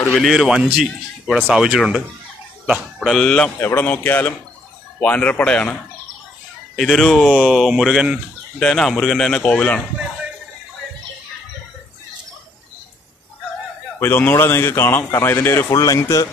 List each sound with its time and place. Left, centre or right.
0.2 s a man's voice: centre
3.1 s a man's voice: centre
3.5 s speech: left
6.8 s a man's voice: centre
7.4 s a man's voice: centre
8.5 s a man's voice: centre
13.9 s a man's voice: left
15.7 s speech: left